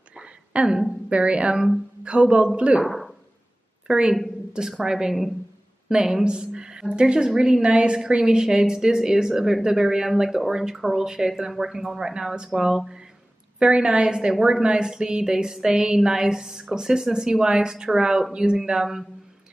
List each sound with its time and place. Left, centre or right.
0.2 s a sound: right
1.1 s a man's voice: right
2.8 s speech: centre
3.8 s a woman's voice: centre